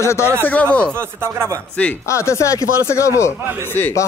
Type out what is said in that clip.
Trajetória você gravou? Você tava gravando? Sim. Ah, até sair aqui fora você gravou? Sim.